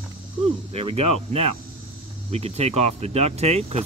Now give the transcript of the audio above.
Ooh, there we go. Now, we could take off the duct tape because